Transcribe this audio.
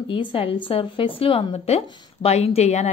ഈ സെൽ സർഫേസിൽ വന്നിട്ട് ബൈൻഡ് ചെയ്യാൻ.